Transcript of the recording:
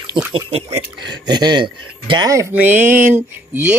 Dive, man. Yeah.